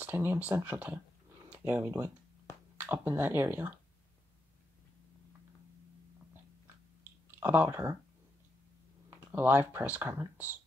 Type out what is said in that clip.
10 a.m. Central Time. They're going to be doing up in that area about her, a live press conference.